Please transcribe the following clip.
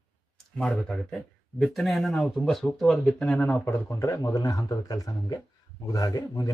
ಮಾಡಬೇಕಾಗುತ್ತೆ. ಬಿತ್ತನೆಯನ್ನು ನಾವು ತುಂಬ ಸೂಕ್ತವಾದ ಬಿತ್ತನೆಯನ್ನು ನಾವು ಪಡೆದುಕೊಂಡ್ರೆ ಮೊದಲನೇ ಹಂತದ ಕೆಲಸ ನಮಗೆ ಮುಗಿದ ಹಾಗೆ. ಮುಂದಿನ.